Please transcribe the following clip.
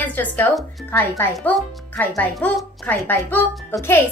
Just go 가위바위보, 가위바위보, 가위바위보. Okay.